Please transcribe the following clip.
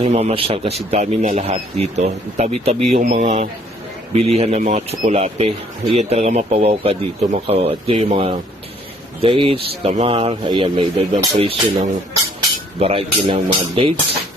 Mamasyal kasi dami na lahat dito. Tabi-tabi yung mga bilihan ng mga tsokolate. Ayan talaga mapawaw ka dito, mga kawaw. At yung mga dates, tamar, ayan, may iba-ibang presyo ng variety ng mga dates.